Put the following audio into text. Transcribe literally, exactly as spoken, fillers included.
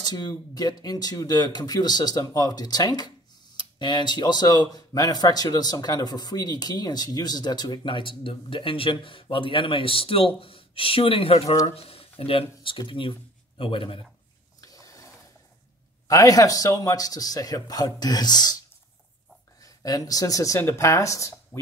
To get into the computer system of the tank. And she also manufactured some kind of a three D key, and she uses that to ignite the, the engine while the enemy is still shooting at her. And then skipping you. Oh, wait a minute. I have so much to say about this. And since it's in the past, we